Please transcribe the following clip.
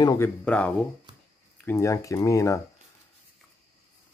Meno che bravo, quindi anche mena.